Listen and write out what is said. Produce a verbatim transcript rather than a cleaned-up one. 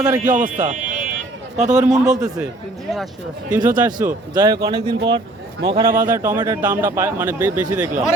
বাজারে কি অবস্থা? কত করে মন বলতেছে? তিনশো চারশো। যাই হোক, অনেকদিন পর মৌখাড়া বাজার টমেটোর দামটা পাই- মানে বে- বেশি দেখলাম।